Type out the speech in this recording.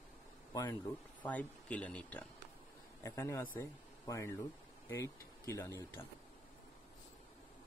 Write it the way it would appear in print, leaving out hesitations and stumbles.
Point load 5 kilonewton, এখানেও আছে point load 8 kilonewton.